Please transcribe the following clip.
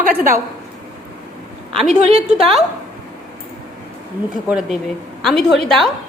কাছে দাও, আমি ধরি একটু, দাও, মুখে করে দেবে, আমি ধরি, দাও।